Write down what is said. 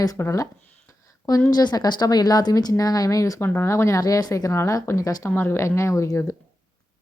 Use பண்ணுறதுனால கொஞ்சம் கஷ்டமாக, எல்லாத்துக்குமே சின்ன வெங்காயமே யூஸ் பண்ணுறதுனால கொஞ்சம் நிறையா சேர்க்குறனால கொஞ்சம் கஷ்டமாக இருக்குது வெங்காயம் உரிக்கிறது.